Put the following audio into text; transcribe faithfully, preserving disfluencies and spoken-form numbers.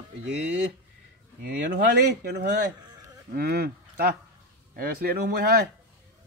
យីយកនោះហើយលីយកនោះហើយអឺតោះស្លៀកនោះមួយហើយ។